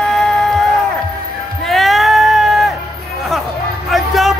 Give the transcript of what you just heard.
Yeah! A double.